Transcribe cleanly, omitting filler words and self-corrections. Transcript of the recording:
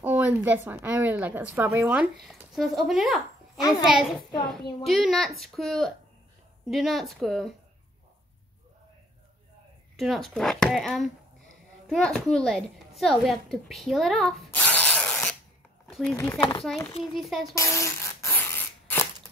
Or this one. I really like that strawberry one. So let's open it up. And it says, strawberry one. Do not screw, do not screw, do not screw. Sorry, do not screw lid. So we have to peel it off. Please be satisfying. Please be satisfying.